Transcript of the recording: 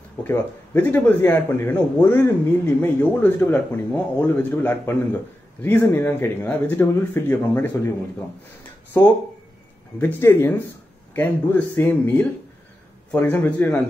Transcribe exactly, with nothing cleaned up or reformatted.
ஓகேவா? வெஜிடபிள்ஸ் ஏன் ஆட் பண்ணிருக்கேன்னா, ஒரு ஒரு மீல்லையுமே எவ்வளோ வெஜிடபிள் ஆட் பண்ணுமோ அவ்வளோ வெஜிடபிள் ஆட் பண்ணுங்க. ரீசன் என்னன்னு கேட்டிங்கன்னா, vegetable will fill you. முன்னாடி சொல்லி உங்களுக்கு தான். So vegetarians can do the same meal. For example, vegetarian.